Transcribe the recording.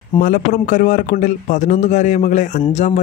മലപ്പുറം കരുവാരക്കുണ്ടിൽ 11-കാരിയായ മകളെ 5-ാം